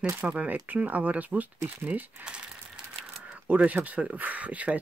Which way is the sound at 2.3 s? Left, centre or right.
Centre.